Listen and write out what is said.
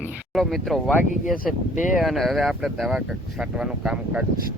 ચાલો મિત્રો, વાગી ગયા છે 2 અને હવે આપણે દવા છાંટવાનું કામકાજ.